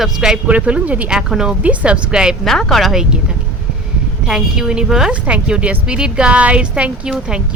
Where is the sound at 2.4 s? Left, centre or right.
Centre.